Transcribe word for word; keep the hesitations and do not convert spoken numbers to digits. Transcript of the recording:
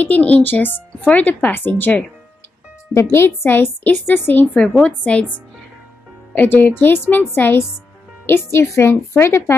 eighteen inches for the passenger. The blade size is the same for both sides, or the replacement size is different for the